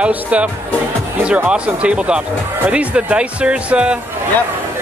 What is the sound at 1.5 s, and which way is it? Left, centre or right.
A man's voice, centre.